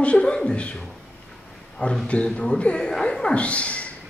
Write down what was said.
面白いでしょう。ある程度であります。